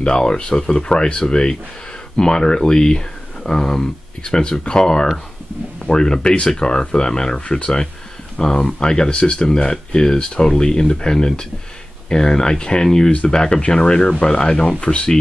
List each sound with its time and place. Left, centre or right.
0.0 s speech: left
4.2 s speech: left